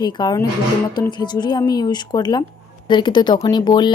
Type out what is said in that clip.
সেই কারণে দুটো মতন খেজুরই আমি ইউজ করলাম। তাদেরকে তো তখনই বললাম।